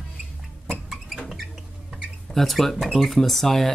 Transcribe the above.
That's what both Messiah